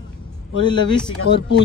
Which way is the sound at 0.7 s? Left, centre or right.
Centre.